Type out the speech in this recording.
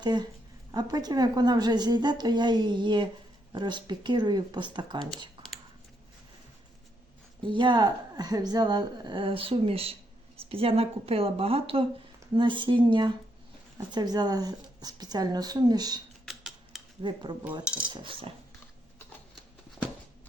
А потім, як вона вже зійде, то я її розпікірую по стаканчиках. Я взяла суміш, я накупила багато насіння, а це взяла спеціальну суміш випробувати це все.